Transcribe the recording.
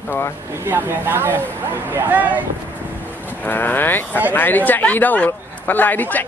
Rồi. Đẹp này, đang này. Đấy, phát này đi chạy đi đâu? Phát này đi chạy.